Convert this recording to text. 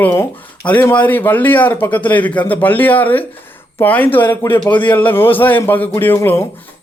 அதே மாதிரி வள்ளியாறு பக்கத்தில் இருக்குது. அந்த வள்ளியாறு பாய்ந்து வரக்கூடிய பகுதிகளில் விவசாயம் பார்க்கக்கூடியவங்களும்.